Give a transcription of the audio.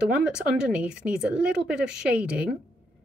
The one that's underneath needs a little bit of shading.